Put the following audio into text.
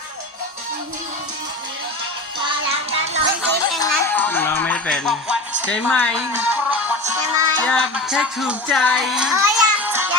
พอแล้วร้องเพลงนั้น ร้องไม่เป็น ใช่ไหม ใช่ไหม อยากใช้ถูกใจ เอ้ยอยาก